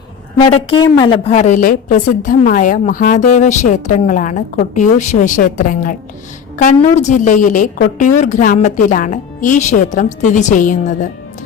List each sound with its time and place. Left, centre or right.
0.3 s a woman's voice: centre